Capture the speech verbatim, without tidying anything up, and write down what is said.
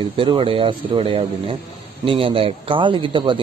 இது பெருவடையா சிறுவடையா அப்படின்னு. நீங்கள் அந்த காலுக்கிட்ட பார்த்தீங்கன்னா.